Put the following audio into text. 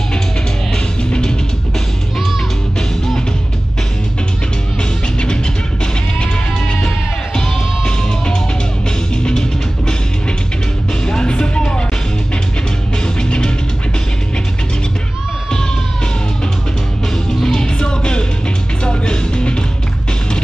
Got some more. So good. So good.